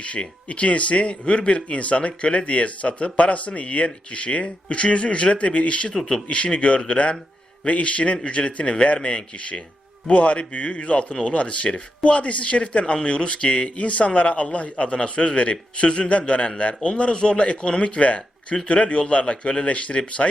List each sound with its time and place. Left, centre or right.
0.0 s a man's voice: left
16.0 s speech: left
17.1 s a man's voice: left
17.3 s a man's voice: left